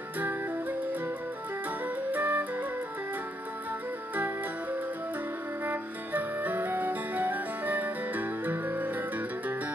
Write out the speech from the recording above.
(no speech)